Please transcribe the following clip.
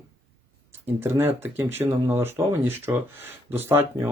інтернет таким чином налаштовані, що достатньо.